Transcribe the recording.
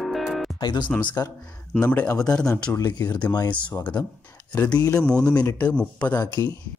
Hi those, namaskar. നമ്മുടെ അവതാർ നാട്ടുകളിലേക്ക് ഹൃദ്യമായ സ്വാഗതം. രതിയിൽ 3 മിനിറ്റ് 30ആക്കി.